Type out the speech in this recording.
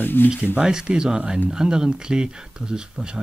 Nicht den Weißklee, sondern einen anderen Klee. Das ist wahrscheinlich.